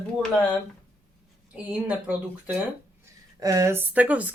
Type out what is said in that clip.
Cebulę i inne produkty. Z tego